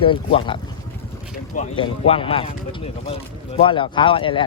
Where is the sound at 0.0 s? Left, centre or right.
Centre.